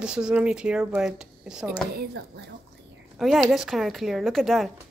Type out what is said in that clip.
This was going to be clear, but it's all right. It is a little clear. Oh yeah, it is kind of clear. Look at that.